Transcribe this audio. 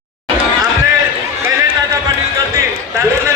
आपले कैलास दादा पाटील करतील. दादा.